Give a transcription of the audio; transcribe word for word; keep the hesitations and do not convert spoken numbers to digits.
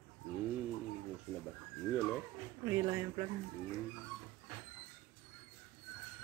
Hum, mexendo na barriguinha, né? E lá é pra mim. Hum.